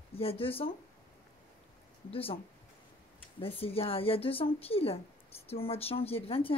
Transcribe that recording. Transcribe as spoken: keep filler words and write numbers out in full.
Il y a deux ans? Deux ans. Ben, c'est il y a, il y a deux ans pile. C'était au mois de janvier, le vingt et un.